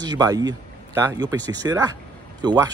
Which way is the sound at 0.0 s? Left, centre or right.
Centre.